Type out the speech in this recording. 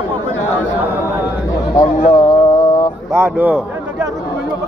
Allah. Bado.